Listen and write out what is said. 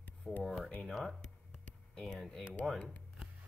For A0 and A1,